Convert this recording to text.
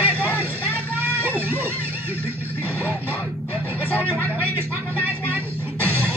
Oh, look! There's only one way to stop a bad one.